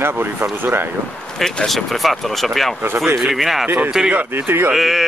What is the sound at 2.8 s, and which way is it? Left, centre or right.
Speech, right.